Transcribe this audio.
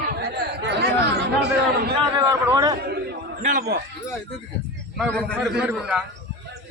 முன்னால போ.